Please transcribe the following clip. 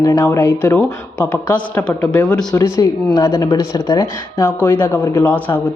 ನಾವು ರೈತರು ಪಾಪ ಕಷ್ಟಪಟ್ಟು ಬೆವರು ಸುರಿಸಿ ಅದನ್ನು ಬೆಳೆಸಿರ್ತಾರೆ. ನಾವು ಕೊಯ್ದಾಗ ಅವರಿಗೆ ಲಾಸ್ ಆಗುತ್ತೆ.